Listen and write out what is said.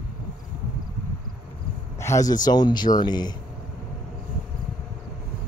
has its own journey.